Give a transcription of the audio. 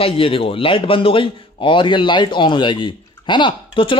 ये देखो लाइट बंद हो गई और ये लाइट ऑन हो जाएगी, है ना। तो चलो।